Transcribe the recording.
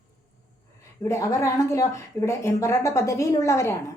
ഇവിടെ അവരാണെങ്കിലോ ഇവിടെ എംപററുടെ പദവിയിലുള്ളവരാണ്.